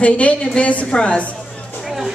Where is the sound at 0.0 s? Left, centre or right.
Left.